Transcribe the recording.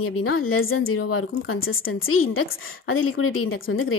அப்படின்னா less than ஜீரோவாக இருக்கும் கன்சிஸ்டன்சி இண்டெக்ஸ். அதே லிக்விடிட்டி இண்டெக்ஸ் வந்து